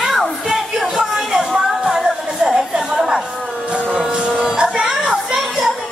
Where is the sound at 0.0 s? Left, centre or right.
Centre.